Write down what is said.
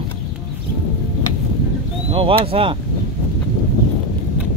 No avanza.